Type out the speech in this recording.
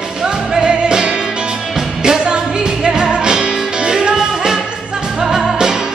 Worry, 'cause I'm here. You don't have to suffer.